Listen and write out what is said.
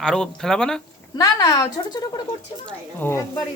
আরও ফেলাবা না? না না, ছোট ছোট করে করছি। ও। একবারই।